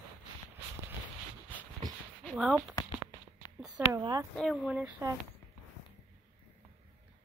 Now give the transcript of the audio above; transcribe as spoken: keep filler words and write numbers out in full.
Well, it's our last day of Winterfest.